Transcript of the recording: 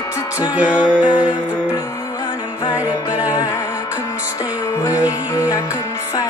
To turn up out of the blue, uninvited, but I couldn't stay away. I couldn't fight.